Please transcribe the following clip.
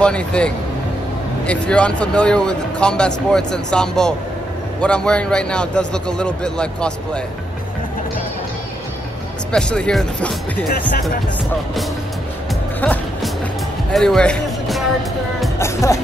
Funny thing, if you're unfamiliar with combat sports and Sambo, what I'm wearing right now does look a little bit like cosplay. Especially here in the Philippines. So, anyway. Is a character.